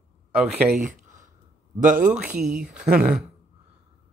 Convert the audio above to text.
Okay, the Uki.